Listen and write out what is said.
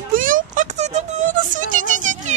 Был? А кто это был у нас?